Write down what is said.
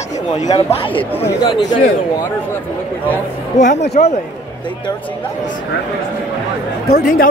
Get one. You gotta buy it. You got any of the waters left in Liquid Death? Well, how much are they? They $13. $13.